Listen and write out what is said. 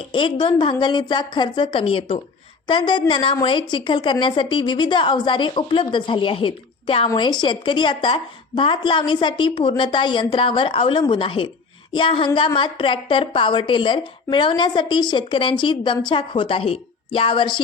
एक दोन भांगलणीचा खर्च कमी येतो. तंत्रज्ञानामुळे चिखल करण्यासाठी विविध अवजारे उपलब्ध झाली आहेत. त्यामुळे शेतकरी आता भात लावणीसाठी पूर्णतः यंत्रावर अवलंबून आहेत. या हंगामात tractor, power teller मिळवण्यासाठी शेतकऱ्यांची दमछाक होत आहे. यावर्षी.